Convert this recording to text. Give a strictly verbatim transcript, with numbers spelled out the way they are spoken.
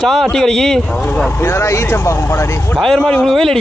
Tea கடைக்கு ஈச்சம்பாக்கம் போடாடி. பயங்கரமாக உங்களுக்கு வெயில்.